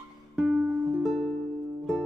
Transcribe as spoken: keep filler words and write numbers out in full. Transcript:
(no speech)